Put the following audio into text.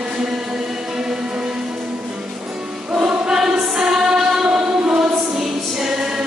Bo Pan sam umocni cię.